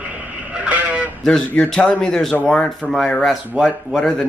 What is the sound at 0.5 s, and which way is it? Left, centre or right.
Vehicle, centre.